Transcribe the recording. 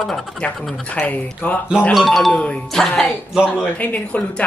แบบอยากอุดหนุนใครก็ ลองเลย เอาเลย ใช่ ลองเลย ให้เน้นคนรู้จัก